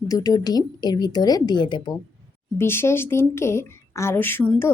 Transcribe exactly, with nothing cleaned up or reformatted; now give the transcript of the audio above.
দুটো ডিম এর ভিতরে দিয়ে দেব। বিশেষ দিনকে আরও সুন্দর।